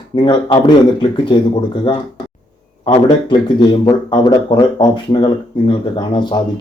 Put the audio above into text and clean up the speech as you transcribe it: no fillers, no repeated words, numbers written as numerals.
നിങ്ങൾ അവിടെ ഒന്ന് ക്ലിക്ക് ചെയ്ത് കൊടുക്കുക. അവിടെ ക്ലിക്ക് ചെയ്യുമ്പോൾ അവിടെ കുറേ ഓപ്ഷനുകൾ നിങ്ങൾക്ക് കാണാൻ സാധിക്കും.